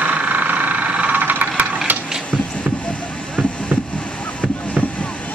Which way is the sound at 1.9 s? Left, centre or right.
Right.